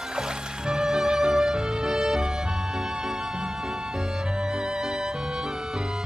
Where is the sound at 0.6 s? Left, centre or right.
Centre.